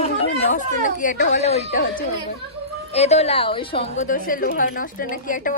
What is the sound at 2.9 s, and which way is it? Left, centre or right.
A woman's voice, left.